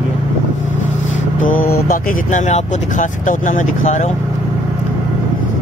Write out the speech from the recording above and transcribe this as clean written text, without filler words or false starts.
तो बाकी जितना मैं आपको दिखा सकता हूँ उतना मैं दिखा रहा हूँ।